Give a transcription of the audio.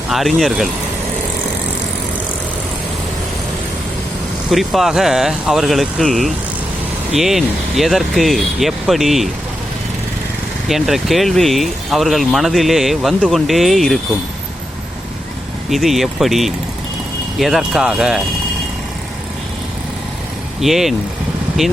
அறிஞர்கள். குறிப்பாக அவர்களுக்கு ஏன், எதற்கு, எப்படி என்ற கேள்வி அவர்கள் மனதிலே வந்து கொண்டே இருக்கும். இது எப்படி, எதற்காக, ஏன்?